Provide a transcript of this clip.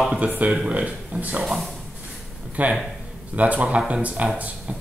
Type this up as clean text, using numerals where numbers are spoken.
With the third word, and so on. Okay, so that's what happens at